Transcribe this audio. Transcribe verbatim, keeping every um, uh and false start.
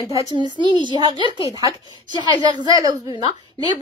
عندها ثمان سنين يجيها غير كيضحك، شي حاجة غزاله وزوينه. Les.